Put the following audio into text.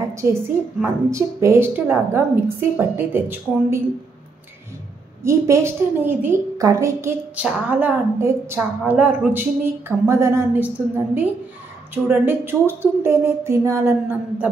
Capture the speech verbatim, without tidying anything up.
చేసి మంచి పేస్ట్ లాగా మిక్సీ పట్టి తెచ్చుకోండి. ఈ పేస్ట్ అనేది కర్రీకి చాలా అంటే చాలా రుచిని, కమ్మదనాన్ని ఇస్తుందండి. చూడండి, చూస్తుంటేనే తినాలన్నంత.